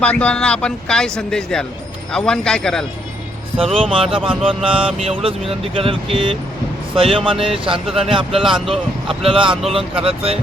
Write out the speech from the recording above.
बांधवांना आपण काय संदेश द्याल, आव्हान काय कराल? सर्व मराठा बांधवांना मी एवढंच विनंती करेल की संयमाने, शांततेने आपल्याला आंदोलन करायचं आहे.